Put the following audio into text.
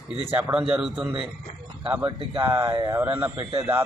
ఇది చెప్పడం జరుగుతుంది. కాబట్టి ఎవరైనా పెట్టే.